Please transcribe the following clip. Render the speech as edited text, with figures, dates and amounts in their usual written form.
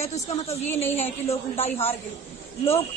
तो इसका मतलब ये नहीं है कि लोग लड़ाई हार गए। लोग।